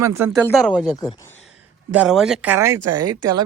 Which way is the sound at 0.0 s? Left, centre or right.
Centre.